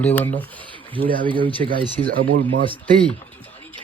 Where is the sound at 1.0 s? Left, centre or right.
Right.